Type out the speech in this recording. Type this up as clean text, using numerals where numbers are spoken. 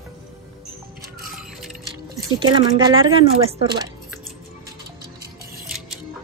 Así que la manga larga no va a estorbar.